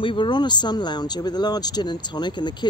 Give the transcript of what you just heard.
We were on a sun lounger with a large gin and tonic and the kids.